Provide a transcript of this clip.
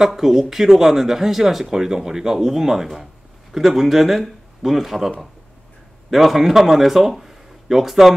딱 그 5km 가는데 1시간씩 걸리던 거리가 5분 만에 가요. 근데 문제는 문을 다 닫아. 내가 강남 안에서 역삼.